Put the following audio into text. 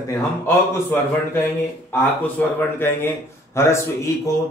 हैं। हम अ को स्वरवर्ण कहेंगे, आ को स्वरवर्ण कहेंगे, ह्रस्व ई को,